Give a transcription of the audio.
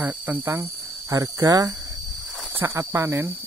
Tentang harga saat panen.